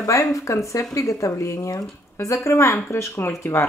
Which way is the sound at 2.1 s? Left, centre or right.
Left.